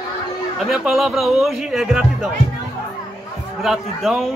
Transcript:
A minha palavra hoje é gratidão. Gratidão.